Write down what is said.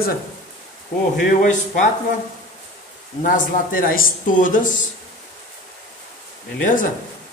Correu a espátula nas laterais todas, beleza?